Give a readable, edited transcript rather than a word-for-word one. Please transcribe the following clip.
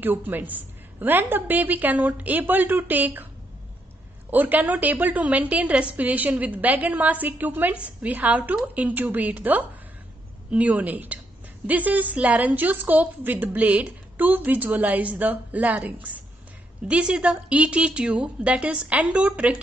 Equipments. When the baby cannot able to take or cannot able to maintain respiration with bag and mask equipments, we have to intubate the neonate. This is laryngoscope with blade to visualize the larynx. This is the ET tube, that is endotracheal.